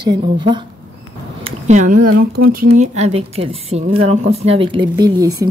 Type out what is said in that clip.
Au revoir. Bien, nous allons continuer avec quel signe? Nous allons continuer avec les béliers, signe.